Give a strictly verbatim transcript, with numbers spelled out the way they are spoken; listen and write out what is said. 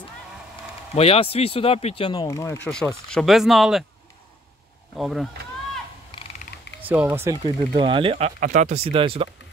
Бо я свій сюди підтягнув, ну якщо щось. Щоб ви знали. Добре. Все, Василько йде далі, а, а тато сідає сюди.